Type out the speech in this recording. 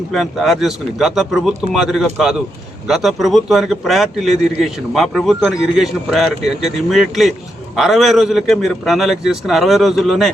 Plan తయారు చేసుకుని, గత ప్రభుత్వం మాదిరిగా కాదు, గత ప్రభుత్వానికి ప్రయారిటీ లేదు ఇరిగేషన్, మా ప్రభుత్వానికి ఇరిగేషన్ ప్రయారిటీ అని చెప్పి ఇమ్మీడియట్లీ 60 రోజులకే మీరు ప్రణాళిక చేసుకుని 60 రోజుల్లోనే.